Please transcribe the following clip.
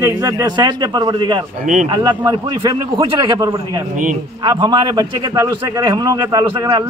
इज्जत दे, सेहत दे परवरदिगार। अल्लाह तुम्हारी पूरी फैमिली को खुश रखे परवरदिगार। आप हमारे बच्चे के ताल्लुक से करें, हम लोगों के ताल्लुक से करें।